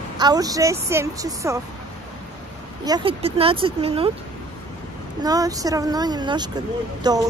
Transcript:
А уже 7 часов. Ехать 15 минут, но все равно немножко долго.